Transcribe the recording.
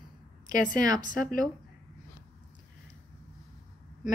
कैसे हैं आप सब लोग? मैं